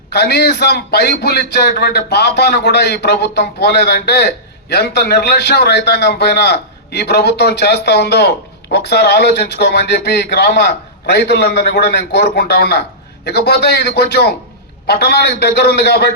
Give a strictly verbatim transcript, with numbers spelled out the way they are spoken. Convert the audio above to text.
కనీసం పైపులు ఇచ్చేటువంటి పాపాను కూడా ఈ ప్రభుత్వం పోలేదంటే ఎంత నిర్లక్ష్యం రైతాంగం పైన ఈ ప్రభుత్వం చేస్తా ఉందో ఒకసారి ఆలోచించుకోమని చెప్పి ఈ గ్రామ రైతులందరినీ కూడా నేను కోరుకుంటా ఉన్నా. ఇకపోతే ఇది కొంచెం పట్టణానికి దగ్గర ఉంది కాబట్టి.